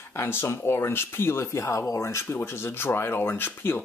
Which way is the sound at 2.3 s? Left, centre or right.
Left.